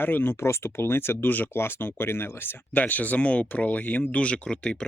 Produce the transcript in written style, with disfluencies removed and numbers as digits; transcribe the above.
Ну просто полуниця дуже класно укорінилася. Далі замовив пролагін, дуже крутий.